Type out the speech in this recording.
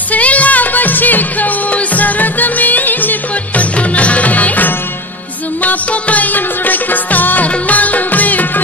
سیلاب چې کوو سره د مینې پټ پټونه، زما په مین زړه کې ستا ارمان لوبې.